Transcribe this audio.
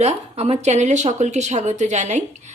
আমার চ্যানেলে সকলকে স্বাগত জানাই।